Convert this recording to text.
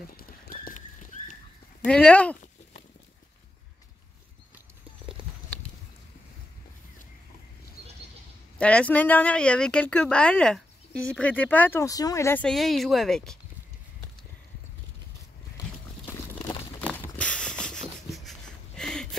Alors? La semaine dernière, il y avait quelques balles. Ils y prêtaient pas attention et là, ça y est, ils jouent avec.